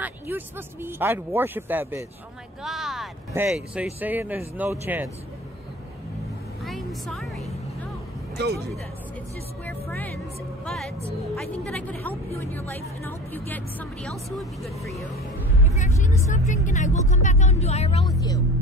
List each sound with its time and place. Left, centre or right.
0.0 s speech: centre
6.6 s a sound: centre
9.7 s a woman's voice: centre
16.0 s speech: left